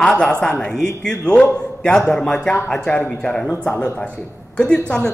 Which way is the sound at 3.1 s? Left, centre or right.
Left.